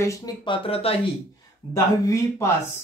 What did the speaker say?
शैक्षणिक पात्रता ही 10वी पास.